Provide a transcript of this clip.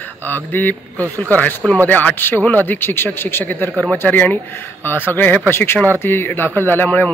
अगदी कळसुलकर हायस्कूलमध्ये 800हून अधिक शिक्षक, शिक्षकेतर कर्मचारी आणि सगळे हे प्रशिक्षणार्थी दाखल झाल्यामुळे.